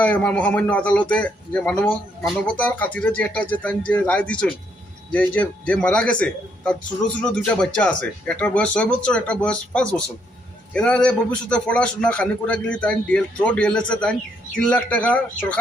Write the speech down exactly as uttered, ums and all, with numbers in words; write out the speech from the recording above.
আমার মহামান্য আদালতে যে মানব মানবতার খাতিরে যে একটা যে তাই যে রায় দিছেন যে এই যে যে মারা গেছে তার ছোটো ছোটো দুইটা বাচ্চা আছে, একটা বয়স ছয় বছর, একটা বয়স পাঁচ বছর। এনারে ভবিষ্যতে পড়াশোনা খানি করে গেলে তাই DL through DLSA তাই তিন লাখ টাকা সরকার।